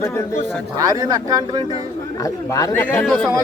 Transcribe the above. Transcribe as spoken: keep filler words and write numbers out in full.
భార్యను అక్క అంటే ఏంటి? భార్య. హిందూ సమాజం.